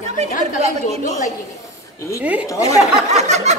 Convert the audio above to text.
Jangan-jangan kalian jodoh lagi nih. Ih, cowok.